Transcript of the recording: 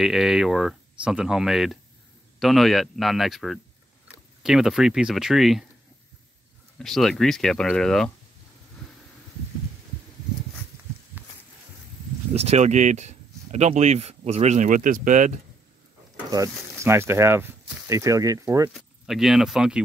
AA or something homemade. Don't know yet, not an expert. Came with a free piece of a tree. There's still that grease cap under there though. This tailgate, I don't believe was originally with this bed, but it's nice to have a tailgate for it. Again, a funky